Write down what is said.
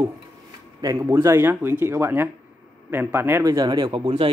Đèn có 4 dây nhá quý anh chị các bạn nhé. Đèn Partnet bây giờ nó đều có 4 dây.